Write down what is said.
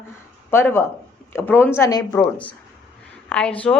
પર્વ બ્રોન્ઝ અને બ્રોન્ઝ. આયર્સો.